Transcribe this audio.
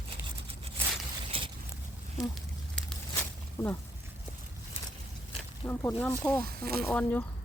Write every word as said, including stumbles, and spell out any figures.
อืม พุ่นน่ะ งามโพดงามโพยังอ่อนๆอยู่